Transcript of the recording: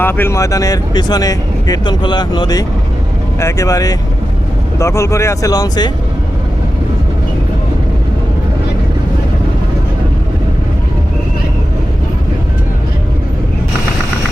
মাহফিল ময়দানের পিছনে কীর্তনখোলা নদী একেবারে দখল করে আছে লঞ্চে।